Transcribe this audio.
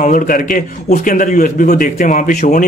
Download करके उसके अंदर यूएसबी को देखते हैं, वहाँ पे शो नहीं।